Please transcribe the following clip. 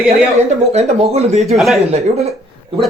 എന്റെ മുകളിൽ തേച്ച് വെച്ചിരിക്കല്ലേ ഇവിടെ. ഇവിടെ.